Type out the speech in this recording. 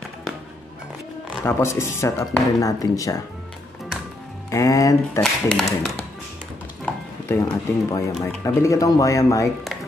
Tapos, isi-set up na rin natin siya. And testing na rin. Ito yung ating Boya mic. Nabili ko itong Boya mic.